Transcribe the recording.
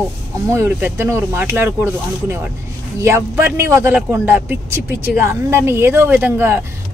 అమ్మో వీడు పెద్ద నోరు మాట్లాడకూడదు అనుకునేవాడు. ఎవరిని వదలకుండా పిచ్చి పిచ్చిగా అందరినీ ఏదో విధంగా.